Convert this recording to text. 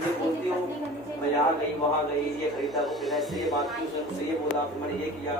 ये बोलती हूँ मैं यहाँ गई वहाँ गई, ये खरीदा वो खरीदा, इससे ये बात की, उसने मुझसे ये बोला, फिर मैंने ये किया।